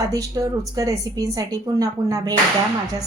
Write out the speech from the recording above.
स्वादिष्ट रुचकर रेसिपींसाठी पुन्हा पुन्हा भेट द्या माझ्या.